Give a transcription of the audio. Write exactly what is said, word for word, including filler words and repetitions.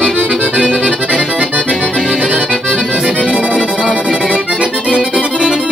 Essa aqui foi uma.